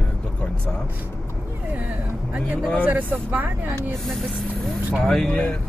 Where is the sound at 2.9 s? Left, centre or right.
Right.